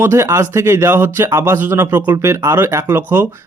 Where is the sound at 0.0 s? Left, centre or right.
Right.